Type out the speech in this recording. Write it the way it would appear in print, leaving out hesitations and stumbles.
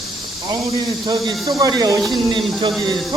우리 저기 쏘가리 어신님 저기.